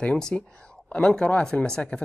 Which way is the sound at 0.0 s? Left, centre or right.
Centre.